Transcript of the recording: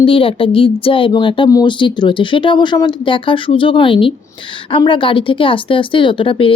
মন্দির, একটা গির্জা এবং একটা মসজিদ রয়েছে। সেটা অবশ্য আমাদের দেখার সুযোগ হয়নি। আমরা গাড়ি থেকে আস্তে আস্তে যতটা পেরে।